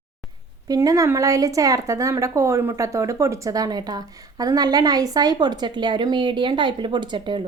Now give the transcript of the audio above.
പിന്നെ നമ്മളതിൽ ചേർത്തത് നമ്മുടെ കോഴിമുട്ടത്തോട് പൊടിച്ചതാണ് കേട്ടോ. അത് നല്ല നൈസായി പൊടിച്ചിട്ടില്ല, ഒരു മീഡിയം ടൈപ്പിൽ പൊടിച്ചിട്ടേ ഉള്ളൂ.